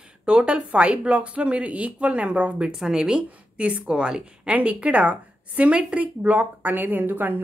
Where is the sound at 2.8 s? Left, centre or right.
Centre.